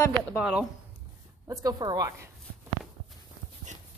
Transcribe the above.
I've got the bottle. Let's go for a walk.